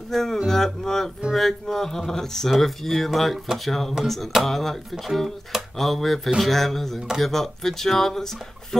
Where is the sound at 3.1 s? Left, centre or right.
Centre.